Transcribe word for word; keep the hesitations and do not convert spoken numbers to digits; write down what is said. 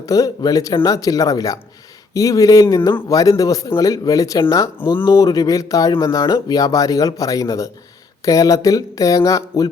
വെളിച്ചെണ്ണ ചില്ലറ വില. ഈ വിലയിൽ നിന്നും വരും ദിവസങ്ങളിൽ വെളിച്ചെണ്ണ മുന്നൂറ് രൂപയിൽ താഴുമെന്നാണ് വ്യാപാരികൾ പറയുന്നത്. കേരളത്തിൽ തേങ്ങ.